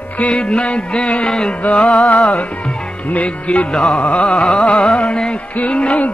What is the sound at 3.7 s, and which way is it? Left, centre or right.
Carnatic music, centre.